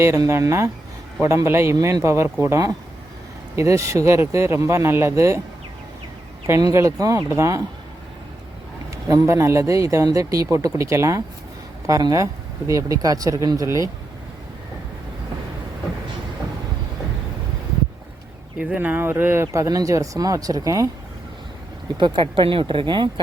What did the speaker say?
இருந்தோன்னா உடம்புல immune power கூடும். இது சுகருக்கு ரொம்ப நல்லது. பெண்களுக்கும் அப்படிதான் ரொம்ப நல்லது. இதை வந்து டீ போட்டு குடிக்கலாம். பாருங்கள், இது எப்படி காய்ச்சிருக்குன்னு சொல்லி. இது நான் ஒரு 15 வருஷமாக வச்சுருக்கேன். இப்போ கட் பண்ணி விட்டுருக்கேன்.